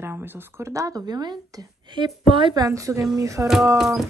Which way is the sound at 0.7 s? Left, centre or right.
Right.